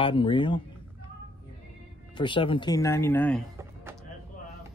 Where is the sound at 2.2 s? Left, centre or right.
Centre.